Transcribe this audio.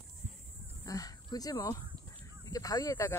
아, 굳이 뭐 이렇게 바위에다가.